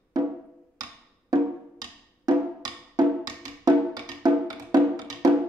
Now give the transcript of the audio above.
(no speech)